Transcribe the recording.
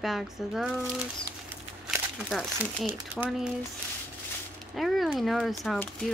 Bags of those. I got some 820s. I really noticed how beautiful.